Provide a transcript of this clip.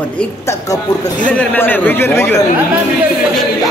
एकता कपूर का।